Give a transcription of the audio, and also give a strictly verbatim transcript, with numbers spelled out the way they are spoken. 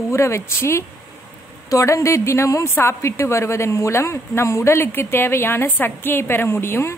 ஊற வச்சு தொடர்ந்து தினமும் சாப்பிட்டு வருவதன் மூலம் நம் உடலுக்கு தேவையான சக்தியை பெற முடியும்.